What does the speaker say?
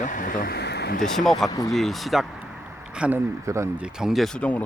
그래서 이제 심어 가꾸기 시작하는 그런 이제 경제 수종으로.